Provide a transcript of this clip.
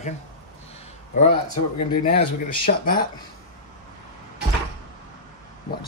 All right, so what we're going to do now is we're going to shut that. Might